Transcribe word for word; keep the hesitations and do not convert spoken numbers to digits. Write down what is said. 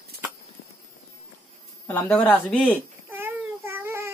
আমাদের ঘরে আসবি?